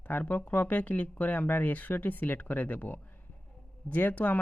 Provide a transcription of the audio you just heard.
তারপর ক্রপে ক্লিক করে আমরা রেশিওটি সিলেক্ট করে দেব। যেহেতু।